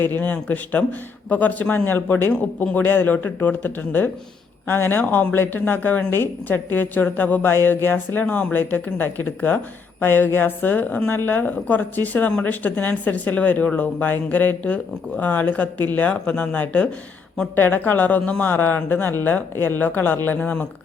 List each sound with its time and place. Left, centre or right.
0.0 s speech: left